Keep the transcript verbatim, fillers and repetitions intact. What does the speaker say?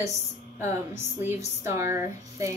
This um, sleeve star thing.